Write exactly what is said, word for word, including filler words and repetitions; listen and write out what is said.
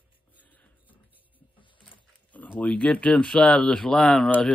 Where you get the inside of this line right here.